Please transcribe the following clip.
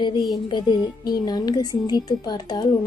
என்பது நீ நன்கு சிந்தித்துப் பார்த்தால்.